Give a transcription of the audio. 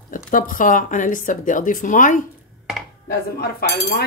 الطبخة أنا لسه بدي أضيف مي، لازم ارفع المي.